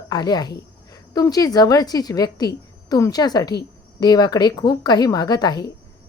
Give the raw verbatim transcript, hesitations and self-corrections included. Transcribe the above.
आले आहे. तुमची जवळचीच व्यक्ती तुमच्यासाठी देवाकडे खूप काही मागत आहे.